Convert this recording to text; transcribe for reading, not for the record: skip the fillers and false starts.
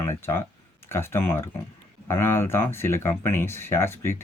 நினச்சா கஷ்டமாக இருக்கும். அதனால தான் சில companies share split.